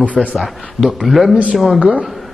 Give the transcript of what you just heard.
Nou fè sa. Donk, lè misyon an gran.